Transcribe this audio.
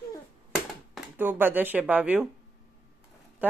Tu będę się bawił.